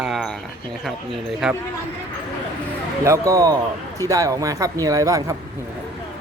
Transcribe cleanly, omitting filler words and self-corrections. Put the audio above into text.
นะครับนี่เลยครับ แล้วก็ที่ได้ออกมาครับมีอะไรบ้างครับนี่ครับ